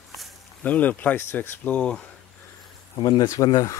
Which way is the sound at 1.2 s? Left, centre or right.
Left.